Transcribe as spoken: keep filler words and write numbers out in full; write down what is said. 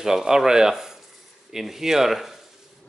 Area in here.